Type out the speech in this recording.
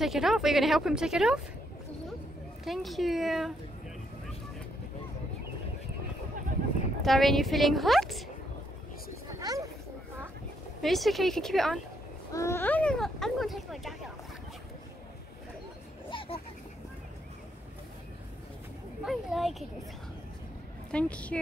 Take it off. Are you going to help him take it off? Mm-hmm. Thank you. Darren, you feeling hot? I'm feeling hot. It's okay, you can keep it on. I'm going to take my jacket off. I like it. Thank you.